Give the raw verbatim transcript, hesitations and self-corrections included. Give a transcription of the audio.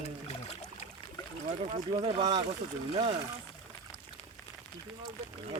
তোমার এখন পুঁটি মাছের বাড়া করছো তুমি না?